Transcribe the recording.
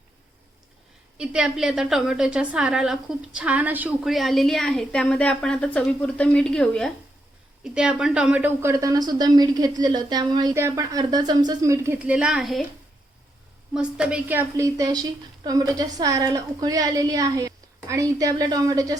इथे आपली आता टोमॅटोच्या साराला खूप छान अशी उकळी आलेली आहे. त्यामध्ये आपण आता चवीपुरतं मीठ घेऊया. इथे आपण टोमॅटो उकडताना सुद्धा मीठ घेतलेलं, त्यामुळे इथे आपण अर्धा चमचाच मीठ घेतलेला आहे. मस्तपैकी आपली इथे अशी टोमॅटोच्या साराला उकळी आलेली आहे आणि इथे आपल्या टोमॅटोच्या